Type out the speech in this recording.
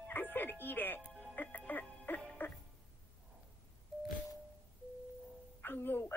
I said eat it. Hello.